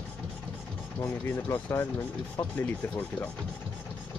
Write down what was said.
Mange fine plasser, men ufattelig lite folk i dag.